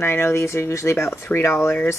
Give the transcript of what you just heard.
I know these are usually about $3.